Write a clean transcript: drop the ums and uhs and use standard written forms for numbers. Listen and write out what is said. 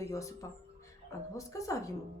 Йосипа. Ангел сказав йому.